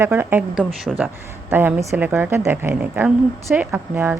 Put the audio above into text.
করা একদম সোজা, তাই আমি সেলাই করাটা দেখাই নাই। কারণ হচ্ছে আপনার।